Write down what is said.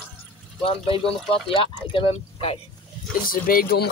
Waar een beekdonderpad? Ja, ik heb hem. Kijk, dit is de beekdonder.